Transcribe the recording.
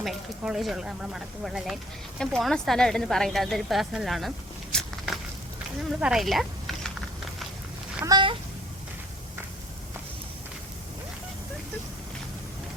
Medical കോളേജുള്ള നമ്മുടെ മണക്കുമുള്ള line. ഞാൻ പോണ സ്ഥലം എവിടെയെന്ന് പറയില്ല, അതൊരു പേഴ്സണലാണ്, നമ്മൾ പറയില്ല. അമ്മ.